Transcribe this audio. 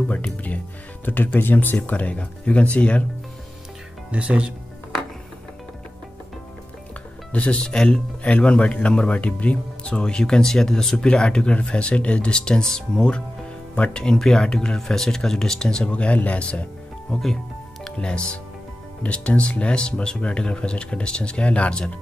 Vertebrae है, तो trapezium shape का रहेगा। You can see here this is L1 lumbar vertebrae. So you can see here the superior articular facet is distance more, but inferior articular facet का जो distance है वो क्या है, less है। Okay, less distance less, but superior articular facet का distance क्या है, larger.